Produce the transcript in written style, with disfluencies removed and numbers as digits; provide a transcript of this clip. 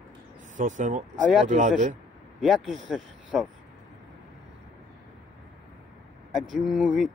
Z sosem A jaki lady. Jaki chcesz sos? A Jim mówi,